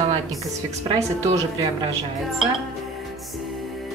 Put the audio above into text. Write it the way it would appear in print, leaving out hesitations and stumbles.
Салатник из Фикс Прайса тоже преображается.